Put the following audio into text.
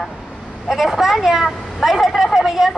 En España, máis de 13 millóns.